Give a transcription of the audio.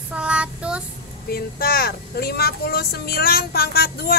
100. Pintar. 59 pangkat 2.